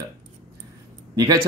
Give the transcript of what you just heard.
你可以。